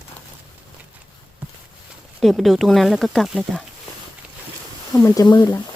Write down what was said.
เดี๋ยวไปดูตรงนั้นแล้วก็กลับเลยจ้ะ เพราะมันจะมืดแล้ว